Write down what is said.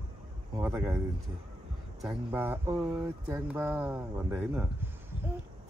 म कता गाइदिन्छु, च्याङ्बा ओ च्याङ्बा भन्दै होइन।